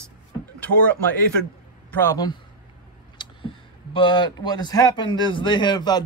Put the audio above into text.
Tore up my aphid problem. But what has happened is they have